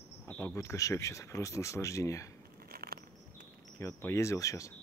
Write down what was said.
А погодка шепчет. Просто наслаждение. Я вот поездил сейчас.